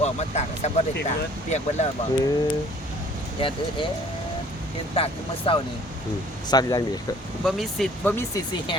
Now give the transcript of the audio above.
ออกมาตากซับบ่ได้ตากเปียกเบิดแล้วบ่ เออ แอดเออเอ๊ะเห็นตากที่เมื่อเช้านี่ ซักอย่างดี บ่มีสิทธิ์บ่มีสิทธิ์สิแห